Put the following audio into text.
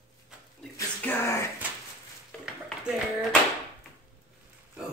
Take this guy right there. Boom.